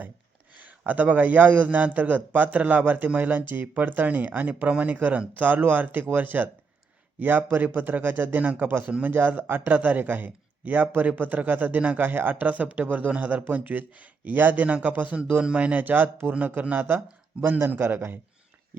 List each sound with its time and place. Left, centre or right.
0.5 s speech: right
15.8 s speech: right
17.7 s a man's voice: right